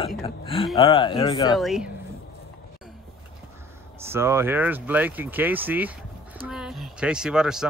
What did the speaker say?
All right, here we go. Silly. So here's Blake and Casey. Casey, what are some